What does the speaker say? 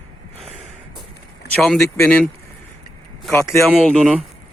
Çam dikmenin katliam olduğunu,